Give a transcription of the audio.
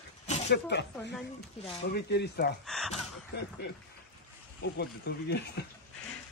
ちょっとそんなに嫌い。飛び蹴りした。怒って飛び蹴りした。